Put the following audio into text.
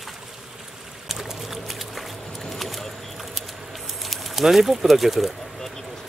何ポップだっけそれ。